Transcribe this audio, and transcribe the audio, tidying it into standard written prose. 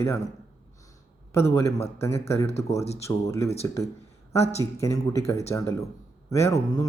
അപ്പം അതുപോലെ മത്തങ്ങക്കറി എടുത്ത് കുറച്ച് ചോറിൽ വെച്ചിട്ട് ആ ചിക്കനും കൂട്ടി കഴിച്ചാണ്ടല്ലോ, വേറെ ഒന്നും.